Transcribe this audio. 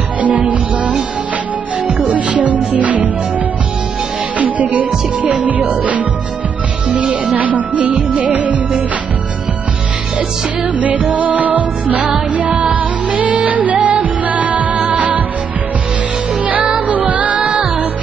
အနိုင်ပါကိုရှုံးပြီးမယ်တကယ်ချစ်ခဲ့ပြီးတော့လေနေအနာမနေနေပဲအချစ်မေတော့မာယာမင်းလည်းမငါဘဝ။